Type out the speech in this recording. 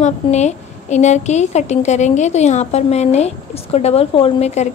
अपने इनर की कटिंग करेंगे। तो यहाँ पर मैंने इसको डबल फोल्ड में कर।